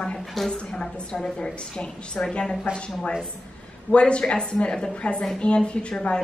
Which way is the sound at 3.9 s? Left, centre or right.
Left.